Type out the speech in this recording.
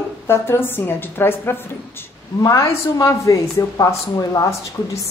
da trancinha, de trás para frente. Mais uma vez, eu passo um elástico de